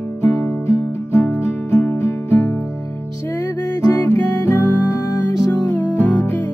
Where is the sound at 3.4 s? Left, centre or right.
Left.